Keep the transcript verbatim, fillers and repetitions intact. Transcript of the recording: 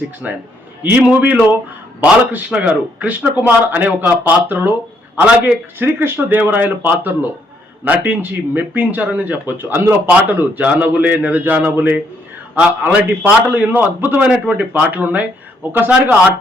Six nine. ఈ మూవీలో బాలకృష్ణ గారు కృష్ణకుమార్ అనే ఒక పాత్రలో, అలాగే శ్రీకృష్ణ దేవరాయల పాత్రలో నటించి మెప్పించారని చెప్పొచ్చు. అందులో పాటలు జానవులే నిరజానవులే, ఆ- అలాంటి పాటలు ఎన్నో అద్భుతమైనటువంటి పాటలు ఉన్నాయి. ఒక్కసారిగా ఆ.